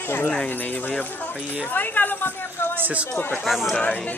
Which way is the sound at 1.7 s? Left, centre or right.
Left.